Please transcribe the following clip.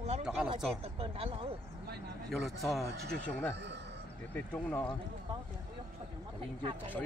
Rov qab los txog, yuav luag txog 50 xyoo na. Ces tej roob no, thaum ub nce tom.